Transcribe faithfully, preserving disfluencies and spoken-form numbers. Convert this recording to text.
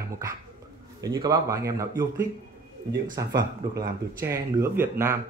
Một cặp. Nếu như các bác và anh em nào yêu thích những sản phẩm được làm từ tre nứa Việt Nam.